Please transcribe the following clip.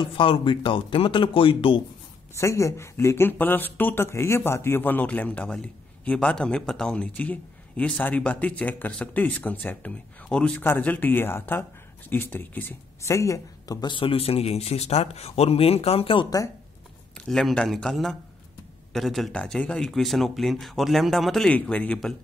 Alpha और beta होते हैं, मतलब कोई दो, सही है, लेकिन +2 तक है ये बात, ये 1 और लैम्डा वाली, ये बात हमें पता होनी चाहिए। ये सारी बातें चेक कर सकते हो इस कंसेप्ट में, और उसका रिजल्ट ये आया था इस तरीके से, सही है। तो बस सॉल्यूशन यहीं से स्टार्ट। और मेन काम क्या होता है, लैम्डा निकालना, रिजल्ट आ जाएगा equation of plane. और लैम्डा मतलब एक वेरिएबल।